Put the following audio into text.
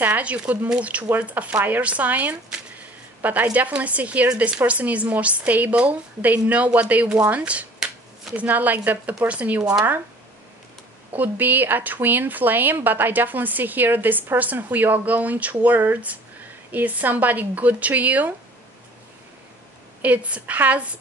You could move towards a fire sign. But I definitely see here this person is more stable. They know what they want. It's not like the person you are. Could be a twin flame, but I definitely see here this person who you are going towards is somebody good to you. It has